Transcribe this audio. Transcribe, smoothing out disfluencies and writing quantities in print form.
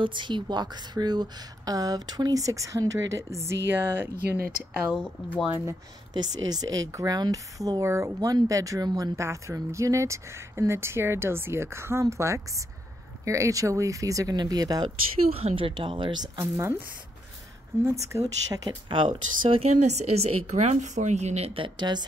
Realty walkthrough of 2600 Zia Unit L1. This is a ground floor, one bedroom, one bathroom unit in the Tierra del Zia complex. Your HOA fees are going to be about $200 a month. And let's go check it out. So again, this is a ground floor unit that does